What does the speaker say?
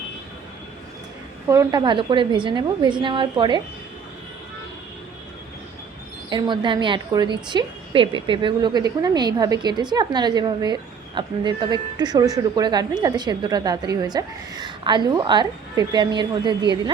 ফোড়নটা ভালো করে ভেজে নেব। ভেজে নেওয়ার পরে এর মধ্যে আমি অ্যাড করে দিচ্ছি পেঁপে। পেঁপেগুলোকে দেখুন আমি এইভাবে কেটেছি, আপনারা যেভাবে আপনাদের, তবে একটু সরু সরু করে কাটবেন যাতে সেদ্ধটা তাড়াতাড়ি হয়ে যায়। আলু আর পেঁপে আমি এর মধ্যে দিয়ে দিলাম।